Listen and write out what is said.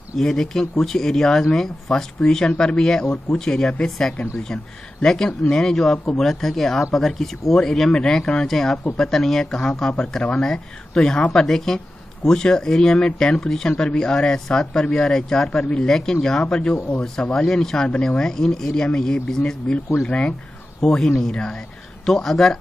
ये देखें कुछ एरियाज़ में फर्स्ट पोजीशन पर भी है और कुछ एरिया पे सेकंड पोजीशन। लेकिन मैंने जो आपको बोला था कि आप अगर किसी और एरिया में रैंक करवाना चाहें, आपको पता नहीं है कहाँ कहाँ पर करवाना है, तो यहाँ पर देखें कुछ एरिया में 10 पोजीशन पर भी आ रहा है, 7 पर भी आ रहा है, 4 पर भी, लेकिन जहाँ पर जो सवालिया निशान बने हुए हैं इन एरिया में ये बिज़नेस बिल्कुल रैंक हो ही नहीं रहा है। तो अगर